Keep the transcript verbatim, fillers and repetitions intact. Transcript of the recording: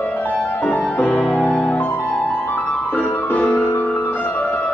(no speech)